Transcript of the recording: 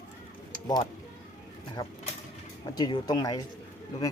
บอร์ด นะครับ มันจะอยู่ตรงไหนดู